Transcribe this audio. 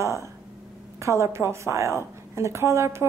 color profile. And the color